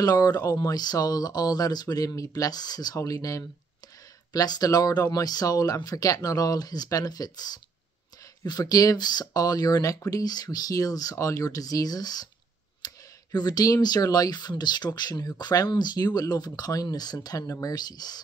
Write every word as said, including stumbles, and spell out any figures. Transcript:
Lord, O my soul, all that is within me, bless his holy name. Bless the Lord, O my soul, and forget not all his benefits, who forgives all your iniquities, who heals all your diseases, who redeems your life from destruction, who crowns you with love and kindness and tender mercies.